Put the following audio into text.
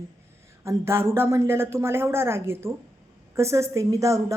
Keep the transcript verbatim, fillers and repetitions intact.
आणि दारुडा म्हणल्याला तुम्हाला एवढा राग येतो. कसं असते, मी दारुडा.